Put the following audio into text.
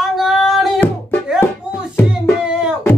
આંગણિયું એ પૂછીને.